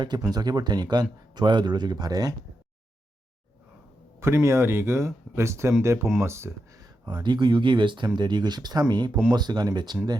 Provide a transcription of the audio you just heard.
짧게 분석해 볼 테니까 좋아요 눌러주길 바래. 프리미어 리그 웨스트햄 대 본머스. 리그 6위 웨스트햄 대 리그 13위 본머스 간의 매치인데,